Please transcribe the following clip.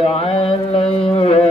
عليه.